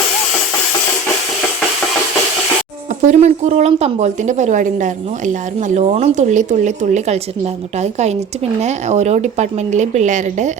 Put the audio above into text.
അപ്പോൾ ഒരു മണിക്കൂറോളം തമ്പോലത്തിന്റെ പരിപാടി ഉണ്ടായിരുന്നു. എല്ലാവരും നല്ലോണം തുള്ളി തുള്ളി തുള്ളി കളിച്ചിട്ടുണ്ടായിരുന്നു കേട്ടോ. അത് കഴിഞ്ഞിട്ട് പിന്നെ ഓരോ ഡിപ്പാർട്ട്മെൻറ്റിലെയും പിള്ളേരുടെ